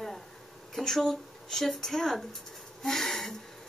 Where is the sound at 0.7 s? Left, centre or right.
Centre.